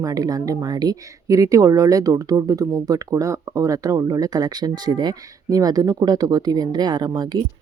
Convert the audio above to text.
ಮಾಡಿಲ್ಲ ಅಂದರೆ ಮಾಡಿ. ಈ ರೀತಿ ಒಳ್ಳೊಳ್ಳೆ ದೊಡ್ಡ ದೊಡ್ಡದು ಮೂಗ್ಬಟ್ಟು ಕೂಡ ಅವ್ರ ಹತ್ರ ಒಳ್ಳೊಳ್ಳೆ ಕಲೆಕ್ಷನ್ಸ್ ಇದೆ. ನೀವು ಅದನ್ನು ಕೂಡ ತೊಗೋತೀವಿ ಅಂದರೆ ಆರಾಮಾಗಿ.